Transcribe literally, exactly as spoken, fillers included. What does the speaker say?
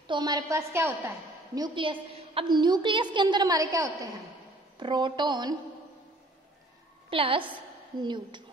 तो हमारे पास क्या होता है? न्यूक्लियस। अब न्यूक्लियस के अंदर हमारे क्या होते हैं? Proton plus neutron.